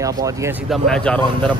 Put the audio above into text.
यहाँ पहुँच गए सीधा, मैं जा रहा हूँ अंदर।